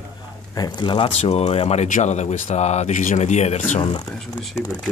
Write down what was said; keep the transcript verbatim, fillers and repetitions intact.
Eh, la Lazio è amareggiata da questa decisione di Ederson. Penso di sì, perché.